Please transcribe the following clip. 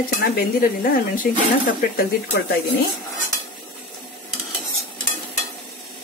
ಚೆನ್ನಾಗಿ ಬೆಂದಿರೋದ್ರಿಂದ ನಾನು ಮೆಣಸಿನ್ಕಾಯಿನ ಸಪ್ರೇಟ್ ತೆಗೆದಿಟ್ಕೊಳ್ತಾ ಇದ್ದೀನಿ.